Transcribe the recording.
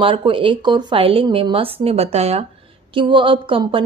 सोमवार को एक और फाइलिंग में मस्क ने बताया कि वो अब कंपनी।